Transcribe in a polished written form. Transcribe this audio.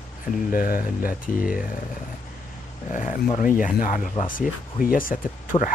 التي مرمية هنا على الرصيف، وهي ستترحل.